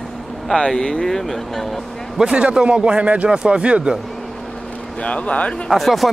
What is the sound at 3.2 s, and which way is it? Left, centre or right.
Speech, right.